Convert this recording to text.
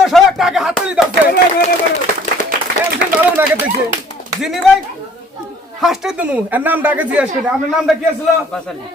সবাই একটা আগে হাত তুলি দাও। ভালো লাগে দেখছে যিনি ভাই ফার্স্টে তুমি এর নামটা আগে জিজ্ঞেস করি, আপনার নামটা কি আছিল?